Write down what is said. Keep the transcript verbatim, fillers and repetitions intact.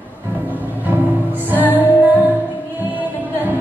Sana.